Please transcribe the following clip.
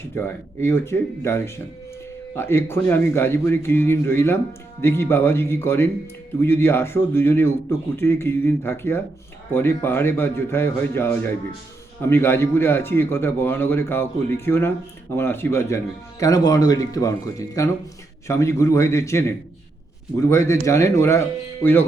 হয়। এই হচ্ছে ডাইরেকশন। আর এক্ষণে আমি গাজীপুরে কিছুদিন রইলাম, দেখি বাবাজি কি করেন। তুমি যদি আসো, দুজনে উক্ত কুটিরে কিছুদিন থাকিয়া পরে পাহাড়ে বা যেথায় হয় যাওয়া যাইবে। আমি গাজীপুরে আছি, এ কথা বরানগরে কাউকে লিখিও না, আমার আশীর্বাদ জানবে। কেন বরানগরে লিখতে বারণ করছেন? কেন? স্বামীজি গুরু ভাইদের চেনেন, গুরু ভাইদের জানেন, ওরা ওই রকম।